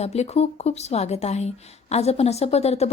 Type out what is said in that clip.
आपले खूप खूप स्वागत आहे. आज आपण असा पदार्थ.